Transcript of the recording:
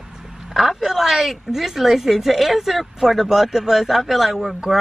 I feel like, just listen, to answer for the both of us, I feel like we're grown.